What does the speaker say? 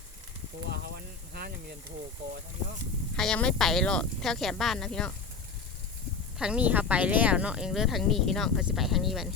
เพราะว่าเขาอันหายังเรียนโทรกอทั้งเนาะ เขายังไม่ไปหรอกแถวแขบบ้านนะพี่น้อง ทางนี้เขาไปแล้วเนาะยังเหลือทางนี้พี่น้องเขาจะไปทางนี้บัดนี้